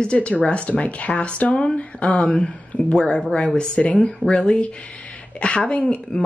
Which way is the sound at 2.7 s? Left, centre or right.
Left.